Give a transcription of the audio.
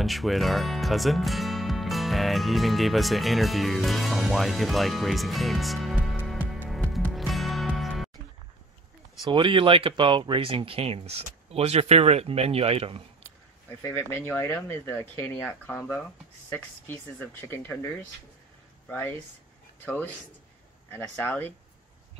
Lunch with our cousin, and he even gave us an interview on why he liked Raising Cane's. So what do you like about Raising Cane's? What's your favorite menu item? My favorite menu item is the Caniac combo. 6 pieces of chicken tenders, rice, toast, and a salad.